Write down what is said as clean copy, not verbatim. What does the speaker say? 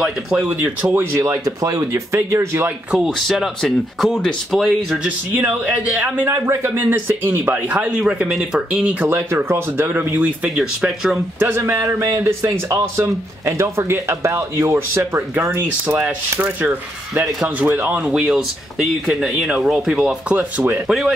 Like to play with your toys, you like to play with your figures, you like cool setups and cool displays, or just, you know, I mean, I recommend this to anybody. Highly recommend it for any collector across the WWE figure spectrum. Doesn't matter, man. This thing's awesome. And don't forget about your separate gurney slash stretcher that it comes with on wheels that you can, you know, roll people off cliffs with. But anyways,